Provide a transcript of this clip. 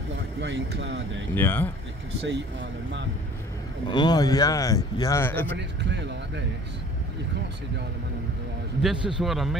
Like grey and cloudy. Yeah. You can see Isle of Man. Oh yeah. Then when it's clear like this, you can't see the Isle of Man on the horizon. This is what I mean.